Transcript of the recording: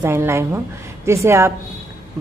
Design लाई हूँ जिसे आप।